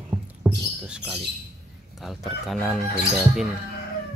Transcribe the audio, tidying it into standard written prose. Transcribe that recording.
Putus sekali. Kalter kanan Honda Win.